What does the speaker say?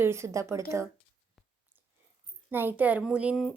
सुद्धा पडतं. नाहीतर मुलीं.